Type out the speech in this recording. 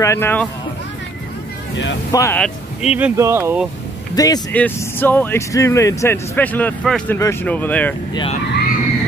Right now. Yeah. But even though this is so extremely intense, especially the first inversion over there. Yeah.